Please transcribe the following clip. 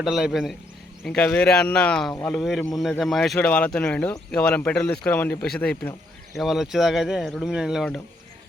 Petrol అయిపోయింది. ఇంకా వేరే అన్న వాళ్ళు వేరే ముందైతే మహేష్ కూడా వాళ్ళతోనే పోయిండు. ఇక వాళ్ళని పెట్రోల్ తీసుకురామని చెప్పేసి అయితే చెప్పినాం. ఇక వాళ్ళు వచ్చేదాకా అయితే రోడ్డు మీద నిలబడ్డాం.